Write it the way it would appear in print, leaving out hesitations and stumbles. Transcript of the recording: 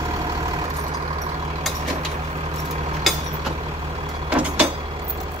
(no speech)